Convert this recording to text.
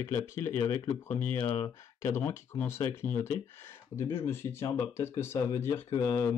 La pile et avec le premier cadran qui commençait à clignoter. Au début, je me suis dit, tiens, bah, peut-être que ça veut dire que